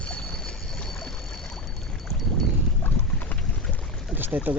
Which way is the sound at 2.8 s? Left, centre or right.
Left.